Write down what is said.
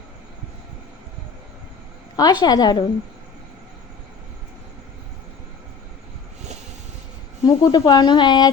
অসাধারণ। মুকুটও পরানো হয়ে গেছে।